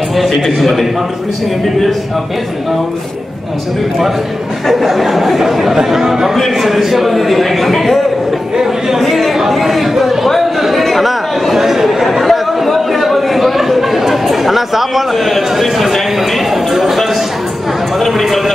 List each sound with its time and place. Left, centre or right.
0.1 s a man's voice: centre
4.8 s a man's voice: centre
9.0 s speech: centre
10.8 s chatter: centre
16.7 s a sound: centre
17.9 s a sound: centre